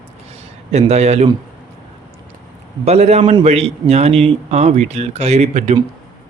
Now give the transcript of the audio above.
എന്തായാലും ബലരാമൻ വഴി ഞാനിനി ആ വീട്ടിൽ കയറിപ്പറ്റും.